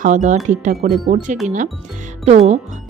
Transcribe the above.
খাওয়া দাওয়া ঠিকঠাক করে করছে কিনা। তো।